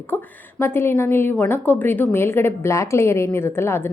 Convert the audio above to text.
ಮತ್ತು ಇಲ್ಲಿ ನಾನಿಲ್ಲಿ ಒಣ ಕೊಬ್ಬರಿದು ಮೇಲ್ಗಡೆ ಬ್ಲ್ಯಾಕ್ ಲೇಯರ್ ಏನಿರುತ್ತಲ್ಲ ಅದನ್ನು.